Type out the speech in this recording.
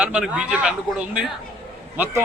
మనకి బీజేపీ అండ కూడా ఉంది. మొత్తం.